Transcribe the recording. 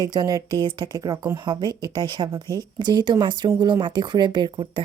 একজনের টেস্ট এক এক রকম হবে, এটাই স্বাভাবিক। যেহেতু মাশরুমগুলো মাটি খুঁড়ে বের করতে